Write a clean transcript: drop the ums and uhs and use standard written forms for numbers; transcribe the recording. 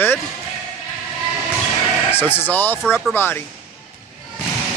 Good. So this is all for upper body.